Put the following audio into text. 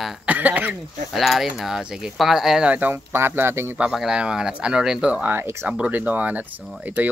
Wala rin eh. Wala rin, oh, sige. Ayan, oh, itong pangatlo natin ipapakilala mga nuts. Ano rin to, ex-abroad din to mga nuts. So, ito yung